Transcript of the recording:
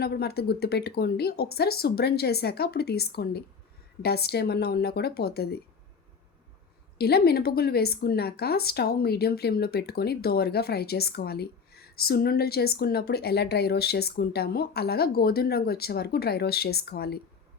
మాత్రం గుర్తుపెట్టుకోండి, ఒకసారి శుభ్రం చేశాక అప్పుడు తీసుకోండి. డస్ట్ ఏమన్నా ఉన్నా కూడా పోతుంది. ఇలా మినపగుళ్ళు వేసుకున్నాక స్టవ్ మీడియం ఫ్లేమ్లో పెట్టుకొని దోరగా ఫ్రై చేసుకోవాలి. సున్నుండలు చేసుకున్నప్పుడు ఎలా డ్రై రోస్ట్ చేసుకుంటామో అలాగా గోధుమ రంగు వచ్చే వరకు డ్రై రోస్ట్ చేసుకోవాలి.